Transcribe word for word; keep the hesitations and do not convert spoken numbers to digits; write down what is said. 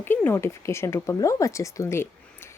Notification రూపంలో వచ్చేస్తుంది.